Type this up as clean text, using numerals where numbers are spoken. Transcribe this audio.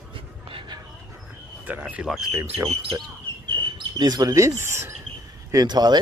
Don't know if he likes being filmed, but it is what it is here in Thailand.